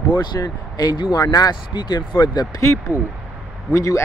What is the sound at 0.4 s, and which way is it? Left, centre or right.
Speech, left.